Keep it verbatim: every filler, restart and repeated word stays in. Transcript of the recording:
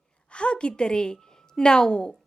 ಹಾಗಿದ್ದರೆ ನಾವು.